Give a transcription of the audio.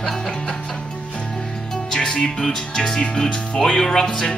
Jesse Boot, Jesse Boot, for your upset.